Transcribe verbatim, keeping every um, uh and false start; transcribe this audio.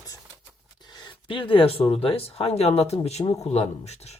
Bir diğer sorudayız. Hangi anlatım biçimi kullanılmıştır?